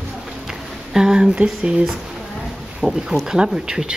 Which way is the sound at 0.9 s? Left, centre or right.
Centre.